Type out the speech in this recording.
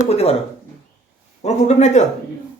করতে পারো, কোনো প্রবলেম নাই তো?